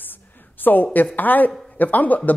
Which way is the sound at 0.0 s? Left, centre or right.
Left.